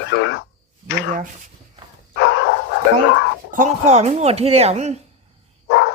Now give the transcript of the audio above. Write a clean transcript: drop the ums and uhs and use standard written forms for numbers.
0 เดี๋ยวเดี๋ยวของพ่อมันงวดที่แล้วมัน